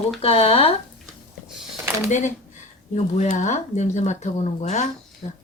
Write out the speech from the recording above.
먹을까? 안 되네. 이거 뭐야? 냄새 맡아보는 거야?